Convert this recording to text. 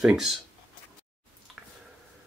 Sphinx.